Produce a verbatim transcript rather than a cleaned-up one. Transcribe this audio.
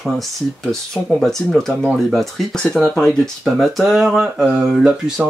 Principes sont compatibles, notamment les batteries. C'est un appareil de type amateur, euh, la puissance